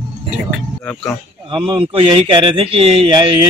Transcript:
धन्यवाद। आपका हम उनको यही कह रहे थे कि ये।